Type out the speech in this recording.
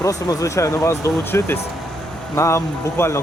Просимо, звичайно, вас долучитись. Нам буквально.